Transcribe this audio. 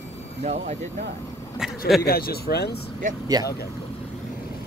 No, I did not. So are you guys just friends? Yeah. Yeah. Okay, cool.